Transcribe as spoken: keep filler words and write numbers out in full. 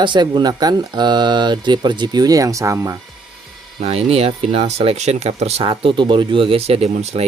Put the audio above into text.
Saya gunakan uh, driver G P U-nya yang sama. Nah ini ya Final Selection chapter satu tuh baru juga guys ya, Demon Slayer.